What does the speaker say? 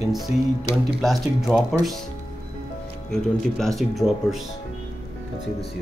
You can see 20 plastic droppers. You have 20 plastic droppers. You can see this here.